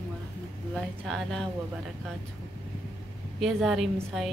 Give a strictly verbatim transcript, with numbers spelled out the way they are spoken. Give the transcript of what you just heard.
ወረህመቱላሂ ተዓላ ወበረካቱሁ። የዛሬ ምሳዬ።